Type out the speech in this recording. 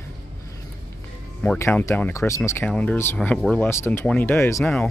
More countdown to Christmas calendars. We're less than 20 days now.